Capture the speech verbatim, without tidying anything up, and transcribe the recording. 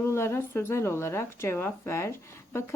Sorulara sözel olarak cevap ver. Bakalım.